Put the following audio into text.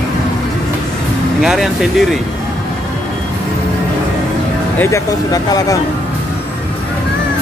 Tinggal Aryan sendiri. Eja, kau sudah kalah, kang.